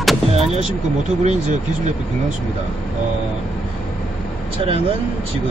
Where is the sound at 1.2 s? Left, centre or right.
Right.